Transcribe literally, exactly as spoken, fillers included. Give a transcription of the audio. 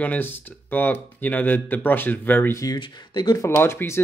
Honest, but you know, the, the brush is very huge. They're good for large pieces.